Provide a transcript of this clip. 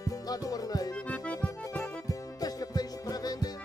Lá do Arneiro, pesca peixe para vender.